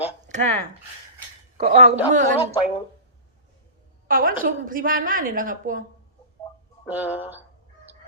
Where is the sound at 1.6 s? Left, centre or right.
Right.